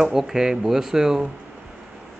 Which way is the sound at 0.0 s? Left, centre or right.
Centre.